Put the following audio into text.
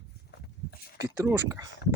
Петрушка.